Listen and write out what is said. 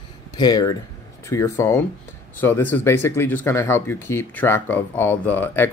Paired to your phone. So this is basically just going to help you keep track of all the